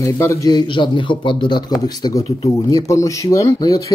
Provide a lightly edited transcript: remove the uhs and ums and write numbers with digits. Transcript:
Najbardziej żadnych opłat dodatkowych z tego tytułu nie ponosiłem. No i otwieram.